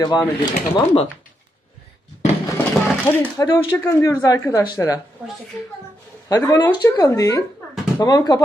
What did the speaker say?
Devam edelim, tamam mı? Hadi hadi hoşça kalın diyoruz arkadaşlara. Hoşçakalın. Hadi bana hoşça kalın deyin. Tamam, kapat.